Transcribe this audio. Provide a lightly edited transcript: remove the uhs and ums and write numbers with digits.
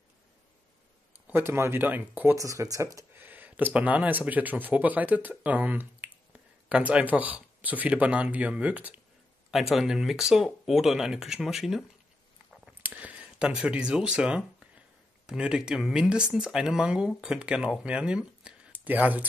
Heute mal wieder ein kurzes Rezept. Das Bananeneis habe ich jetzt schon vorbereitet. Ganz einfach, so viele Bananen wie ihr mögt. Einfach in den Mixer oder in eine Küchenmaschine. Dann für die Soße benötigt ihr mindestens eine Mango, könnt gerne auch mehr nehmen. Ja, so